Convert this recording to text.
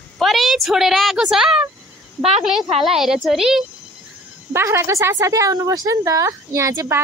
परै छोडेर आएको छ, बाघले खाला हेर छोरी। बाख्राको साथसाथै आउनुपर्छ नि त। यहाँ चाहिँ बाघ।